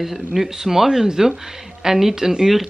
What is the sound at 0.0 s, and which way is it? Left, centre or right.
Speech, centre.